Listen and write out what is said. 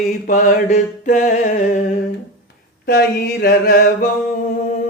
படுத்த தயிரரவம்.